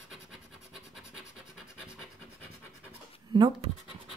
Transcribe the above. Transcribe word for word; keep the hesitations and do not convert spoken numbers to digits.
Nope.